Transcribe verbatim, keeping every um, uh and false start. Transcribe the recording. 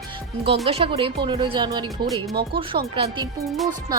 গঙ্গাসাগরে পনেরোই জানুয়ারি ভোরে মকর সংক্রান্তির পূর্ণ স্নান।